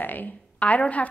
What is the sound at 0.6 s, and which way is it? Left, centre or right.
Speech, left.